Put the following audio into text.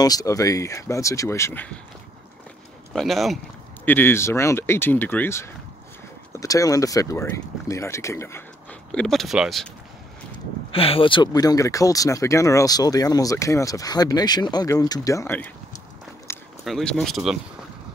Most of a bad situation. Right now, it is around 18 degrees at the tail end of February in the United Kingdom. Look at the butterflies. Let's hope we don't get a cold snap again, or else all the animals that came out of hibernation are going to die. Or at least most of them.